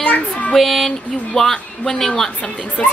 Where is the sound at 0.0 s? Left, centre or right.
Left.